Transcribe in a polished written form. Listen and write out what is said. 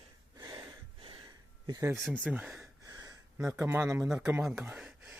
І хай всім цим наркоманам і наркоманкам.